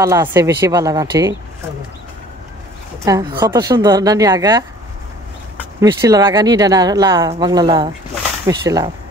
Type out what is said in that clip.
ভালা আছে, বেশি ভালা মাটি। হ্যাঁ, কত সুন্দর নানি আগা। মিষ্টি লাউর আগা নি ইটা না লা, বাংলা লাউ, মিষ্টি লাউ।